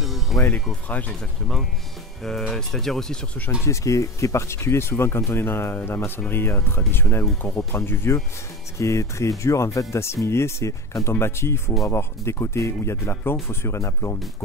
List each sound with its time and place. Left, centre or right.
0.0 s music: centre
0.8 s speech: centre
2.2 s speech: centre
3.6 s speech: left